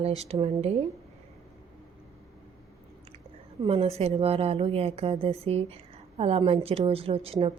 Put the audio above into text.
ఇష్టం అండి. మన శనివారాలు, ఏకాదశి అలా మంచి రోజులు వచ్చినప్పుడు.